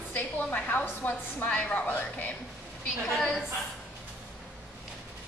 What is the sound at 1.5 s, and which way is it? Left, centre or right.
Speech, left.